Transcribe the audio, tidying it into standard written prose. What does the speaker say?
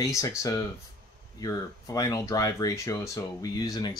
Basics of your final drive ratio. So we use an